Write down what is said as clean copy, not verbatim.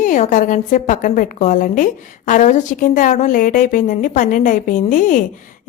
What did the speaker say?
ఒక అరగంట సేపు పక్కన పెట్టుకోవాలండి. ఆ రోజు చికెన్ తేవడం లేట్ అయిపోయిందండి, 12 అయిపోయింది.